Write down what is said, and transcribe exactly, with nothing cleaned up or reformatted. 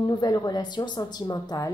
Nouvelle relation sentimentale.